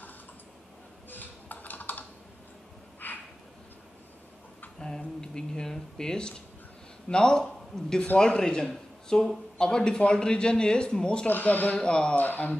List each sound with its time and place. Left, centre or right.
1.1 s computer keyboard: left
3.0 s a sound: left
4.7 s a sound: centre
7.1 s a man's voice: centre
11.2 s speech: left
11.8 s a man's voice: centre
12.2 s speech: left